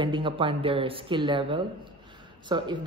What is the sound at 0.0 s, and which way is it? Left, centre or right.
Speech, centre.